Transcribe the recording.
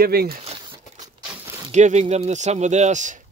Giving them some of this.